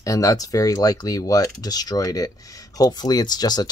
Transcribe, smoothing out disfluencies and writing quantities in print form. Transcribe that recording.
And that's very likely what destroyed it. Hopefully it's just a